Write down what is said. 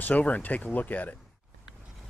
Over and take a look at it.